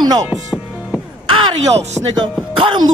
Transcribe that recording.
Adios, nigga. Cut him loose.